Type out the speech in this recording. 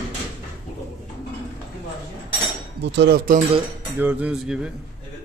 Bu taraftan da gördüğünüz gibi.